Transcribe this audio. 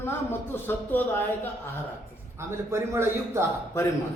ಮತ್ತು ಸತ್ವದಾಯಕ ಆಹಾರ ಆಗ್ತದೆ. ಆಮೇಲೆ ಪರಿಮಳಯುಕ್ತ ಆಹಾರ. ಪರಿಮಳ.